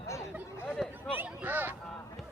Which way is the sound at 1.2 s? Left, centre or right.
Right.